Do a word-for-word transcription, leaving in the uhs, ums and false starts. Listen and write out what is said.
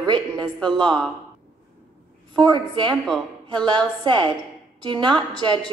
Written as the law. For example, Hillel said, "Do not judge.